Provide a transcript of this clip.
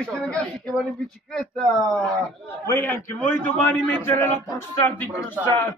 Questi ragazzi che vanno in bicicletta. Voi anche voi domani mettere la prostata in crostata.